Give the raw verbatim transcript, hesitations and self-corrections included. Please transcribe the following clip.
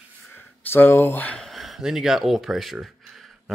So then you got oil pressure.